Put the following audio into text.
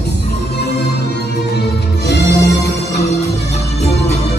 (no speech)